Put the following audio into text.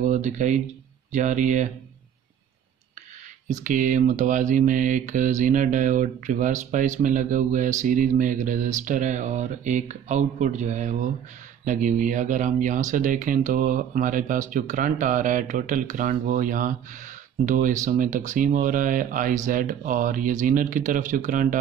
वो दिखाई जा रही है। इसके मुतवाज़ी में एक Zener diode reverse bias में लगा हुआ है, सीरीज़ में एक रजिस्टर है और एक आउटपुट जो है वो लगी हुई है। अगर हम यहाँ से देखें तो हमारे पास जो करंट आ रहा है, टोटल करंट, वो यहाँ दो हिस्सों में तकसीम हो रहा है, IZ और ये जीनर की तरफ जो करंट।